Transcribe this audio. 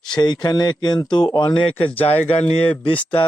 সেইখানে কিন্তু অনেক জায়গা নিয়ে বিস্তার।